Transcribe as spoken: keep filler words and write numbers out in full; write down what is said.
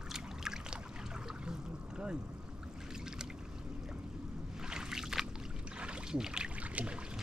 Try.